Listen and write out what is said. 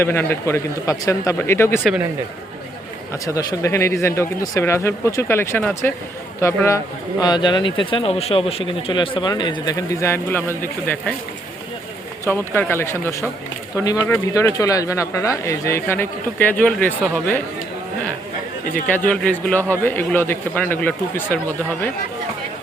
700 করে কিন্তু পাচ্ছেন। তারপর এটাও কি 700? আচ্ছা দর্শক দেখেন, এই ডিজাইনটাও কিন্তু 7। আসলে প্রচুর কালেকশন আছে, তো আপনারা যারা নিতে চান অবশ্যই অবশ্যই কিন্তু চলে আসতে পারেন। এই যে দেখেন ডিজাইনগুলো আমরা যদি একটু দেখাই, চমৎকার কালেকশন দর্শক। তো নিউ মার্কেটের ভিতরে চলে আসবেন আপনারা। এই যে এখানে একটু ক্যাজুয়াল ড্রেসও হবে, হ্যাঁ, এই যে ক্যাজুয়াল ড্রেসগুলো হবে, এগুলো দেখতে পারেন, এগুলো টু পিসের মধ্যে হবে।